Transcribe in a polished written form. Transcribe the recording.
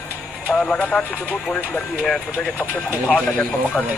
लगातार चित्रकूट पुलिस लगी है सूबे के सबसे खूंखार डकैत को पकड़ने।